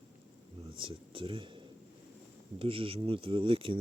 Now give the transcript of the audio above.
23. Дуже жмут великий.